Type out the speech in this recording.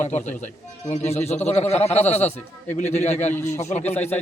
করতে চাই এবং যত প্রকার খারাপ কাজ আছে এগুলি থেকে আর কি সকলকে চাই।